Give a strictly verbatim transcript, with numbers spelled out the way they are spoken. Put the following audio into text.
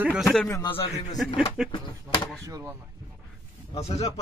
Göstermiyorum, nazar değmesin. Nasıl basıyor vallahi. Basacak.